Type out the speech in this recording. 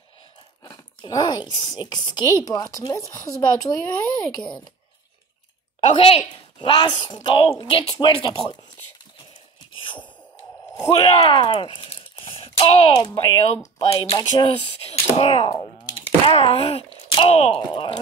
Nice. Escape, Optimus. I was about to your head again. Okay, last go get rid of the point. Oh, my chest. Oh, oh.